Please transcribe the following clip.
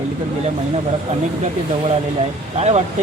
तर गेल्या महिनाभरात अनेकदा ते जवळ आलेले आहेत. काय वाटतं?